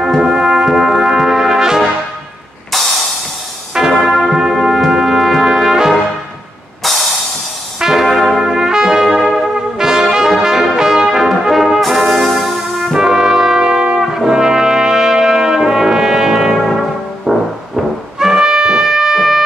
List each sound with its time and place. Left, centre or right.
0.0 s brass instrument: centre
3.9 s brass instrument: centre
7.8 s trumpet: centre
12.9 s brass instrument: centre